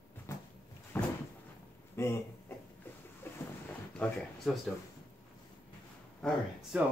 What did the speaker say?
Me. Okay, so stoked. Alright, so.